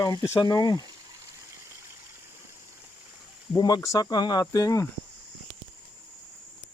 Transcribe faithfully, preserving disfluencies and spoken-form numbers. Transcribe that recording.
Umpisa nung bumagsak ang ating.